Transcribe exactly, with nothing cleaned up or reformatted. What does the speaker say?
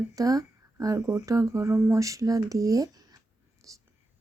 আর গোটা গরম মশলা দিয়ে।